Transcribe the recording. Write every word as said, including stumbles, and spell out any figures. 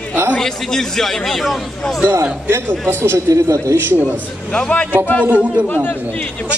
А? Если нельзя, имеем. Да, это, послушайте, ребята, еще раз. По поводу губернатора.